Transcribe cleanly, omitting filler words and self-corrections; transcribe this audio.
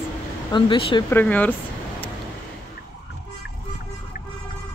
Он бы еще и промерз.